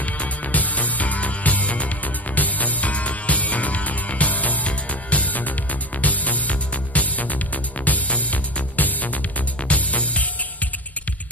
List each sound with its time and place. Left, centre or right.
0.0 s music: left